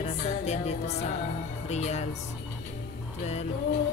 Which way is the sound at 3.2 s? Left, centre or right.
Left.